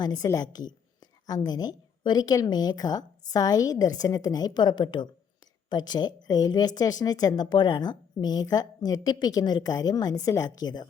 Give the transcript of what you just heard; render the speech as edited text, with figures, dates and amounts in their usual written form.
മനസ്സിലാക്കി. അങ്ങനെ ഒരിക്കൽ മേഘ സായി ദർശനത്തിനായി പുറപ്പെട്ടു. പക്ഷേ റെയിൽവേ സ്റ്റേഷനിൽ ചെന്നപ്പോഴാണ് മേഘ ഞെട്ടിപ്പിക്കുന്ന ഒരു കാര്യം മനസ്സിലാക്കിയത്.